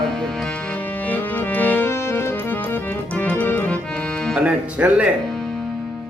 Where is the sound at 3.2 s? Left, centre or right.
Left.